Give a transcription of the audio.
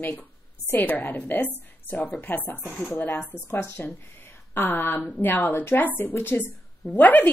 Make Seder out of this. So over Pesach, some people that asked this question. Now I'll address it, which is, what are the